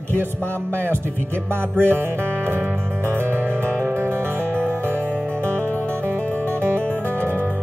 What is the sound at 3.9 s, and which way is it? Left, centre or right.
Music, right.